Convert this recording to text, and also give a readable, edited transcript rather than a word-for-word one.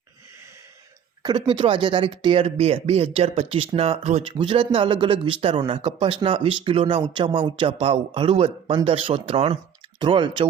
ખેડૂત મિત્રો, આજે તારીખ 13/2/2025ના રોજ ગુજરાતના અલગ અલગ વિસ્તારોના કપાસના 20 કિલોના ઊંચામાં ઊંચા ભાવ: હળવદ 1503, ધ્રોલ.